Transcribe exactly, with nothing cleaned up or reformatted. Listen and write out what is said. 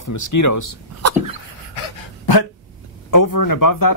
The mosquitoes. But over and above that,